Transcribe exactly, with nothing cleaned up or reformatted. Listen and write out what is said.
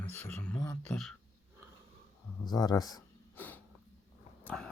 Трансформатор. Зараз.